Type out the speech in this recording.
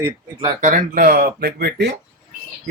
ఇట్లా current plug పెట్టి.